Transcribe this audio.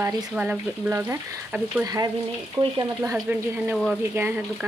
बारिश वाला ब्लॉग है। अभी कोई है भी नहीं, कोई क्या मतलब हस्बैंड जी है ना, वो अभी गए हैं दुकान।